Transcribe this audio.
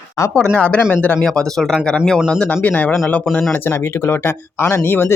அப்போ உடனே அபிராமி வந்து ரம்யா பார்த்து சொல்கிறாங்க, ரம்யா உன்னை வந்து நம்பி நான் எவ்வளோ நல்ல பொண்ணுன்னு நினச்சி நான் வீட்டுக்குள்ள விட்டேன். ஆனால் நீ வந்து